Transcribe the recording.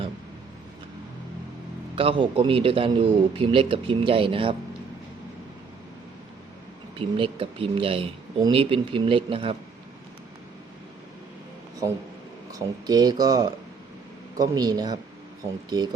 96ก็มีด้วยกันอยู่พิมพ์เล็กกับพิมพ์ใหญ่นะครับ พิมพ์เล็กกับพิมพ์ใหญ่ องค์นี้เป็นพิมพ์เล็กนะครับ ของเก๊ก็มีนะครับ ของเก๊ก็